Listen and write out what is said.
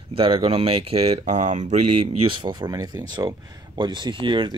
that are gonna make it really useful for many things. So what you see here,